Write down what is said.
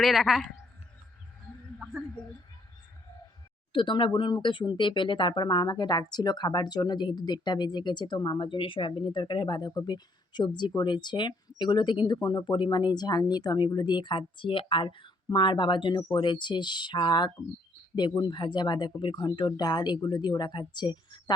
দেখা। তো তোমরা বোনের মুখে শুনতেই পেলে। তারপর মা আমাকে ডাকছিল খাবার জন্য, যেহেতু 1:30 বেজে গেছে। তো মামার জন্য সয়াবিনের তরকারি, বাঁধাকপির সবজি করেছে। এগুলোতে কিন্তু কোনো পরিমাণেই ঝাল নেই, তো আমি এগুলো দিয়ে খাচ্ছি। আর মা আর বাবার জন্য করেছে শাক, বেগুন ভাজা, বাঁধাকপির ঘন্ট, ডাল, এগুলো দিয়ে ওরা খাচ্ছে।